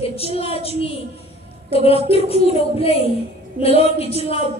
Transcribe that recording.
Ka jylla jong ngi kaba la kyrkhu da U Blei nalor ki jylla.